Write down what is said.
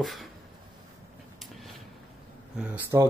Стал.